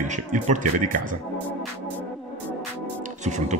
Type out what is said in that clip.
Il portiere di casa. Sul fronte